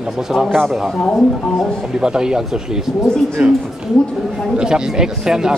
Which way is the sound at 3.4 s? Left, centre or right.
Right.